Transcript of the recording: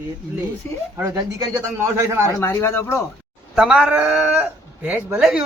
એટલે. એવું છે? હળો જલ્દી કરજો તમે, મોડું થાય છે મારે. પણ મારી વાત સાંભળો, તમારે ભેંસ ભલે.